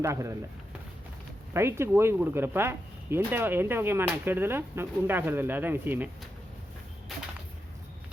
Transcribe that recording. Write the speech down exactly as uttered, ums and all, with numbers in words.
உண்டாகிறதில்ல. வயிற்றுக்கு ஓய்வு கொடுக்குறப்ப எந்த எந்த வகையான கெடுதலும் உண்டாகிறதில்ல. அதான் விஷயமே.